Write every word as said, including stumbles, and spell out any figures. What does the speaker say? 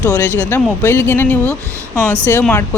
ಸ್ಟೋರೇಜ್ಗೆ ಅಂದರೆ ಮೊಬೈಲ್ಗೆ ನೀವು ಸೇವ್ ಮಾಡ್ಕೊ.